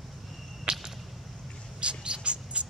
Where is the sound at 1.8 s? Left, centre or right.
Right.